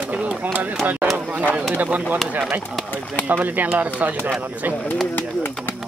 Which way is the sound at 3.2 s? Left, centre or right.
Right.